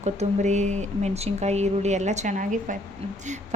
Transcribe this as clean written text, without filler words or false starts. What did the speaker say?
ಕೊತ್ತಂಬರಿ, ಮೆಣಸಿನ್ಕಾಯಿ, ಈರುಳ್ಳಿ ಎಲ್ಲ ಚೆನ್ನಾಗಿ.